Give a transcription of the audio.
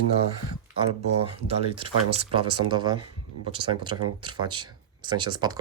Albo dalej trwają sprawy sądowe, bo czasami potrafią trwać, w sensie spadkowe.